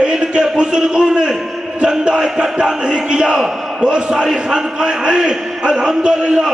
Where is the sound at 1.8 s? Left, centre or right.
Right.